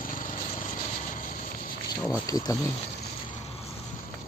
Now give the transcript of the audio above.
Ou aquí tamén.